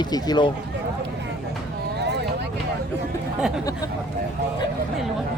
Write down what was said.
กี่กิโล ไม่รู้